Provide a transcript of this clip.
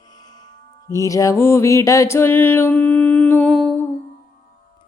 ഇരവു വിട ചൊല്ലുന്നു.